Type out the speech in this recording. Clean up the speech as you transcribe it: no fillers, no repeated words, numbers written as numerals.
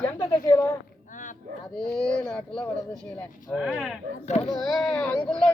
எந்த திசையில? அதே நாட்டுல வட திசையில. அங்குள்ள.